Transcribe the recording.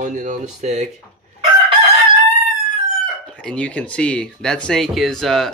It on the stick. And you can see that snake is